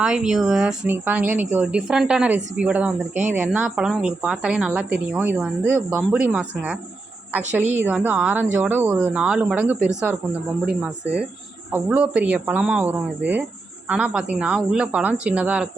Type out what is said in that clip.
Hi viewers, இன்றைக்கி பாருங்களேன், இன்றைக்கி ஒரு டிஃப்ரெண்ட்டான ரெசிபியோடு தான் வந்திருக்கேன். இது என்ன பழம்னு உங்களுக்கு பார்த்தாலே நல்லா தெரியும். இது வந்து பம்புடி மாசுங்க. ஆக்சுவலி இது வந்து ஆரஞ்சோட ஒரு 4 மடங்கு பெருசாக இருக்கும் இந்த பம்புடி மாசு. அவ்வளோ பெரிய பழமாக வரும் இது. ஆனால் பார்த்தீங்கன்னா உள்ள பழம் சின்னதாக இருக்கும்.